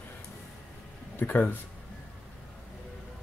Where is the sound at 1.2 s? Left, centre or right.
Left.